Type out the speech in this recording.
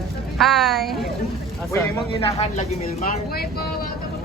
Hi! Uy, imong inahan lagi Milmar.